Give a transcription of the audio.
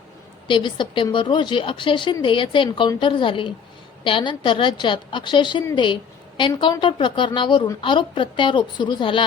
23 September रोजी अक्षय शिंदे याचे encounter झाले. त्यानंतर राज्यात अक्षय शिंदे एन्काउंटर प्रकरणावरून आरोप प्रत्यारोप सुरू झाला.